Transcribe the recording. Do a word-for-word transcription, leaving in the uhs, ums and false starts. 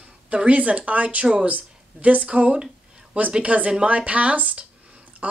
The reason I chose this code was because in my past,